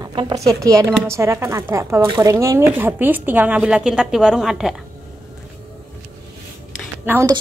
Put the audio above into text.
Kan persediaan Mama Zahra kan ada bawang gorengnya ini habis, tinggal ngambil lagi ntar di warung ada. Nah, untuk